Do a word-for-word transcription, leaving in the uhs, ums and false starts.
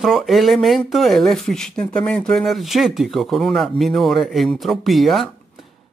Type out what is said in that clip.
Altro elemento è l'efficientamento energetico con una minore entropia.